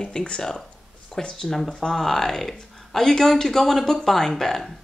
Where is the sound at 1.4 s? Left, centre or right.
Centre.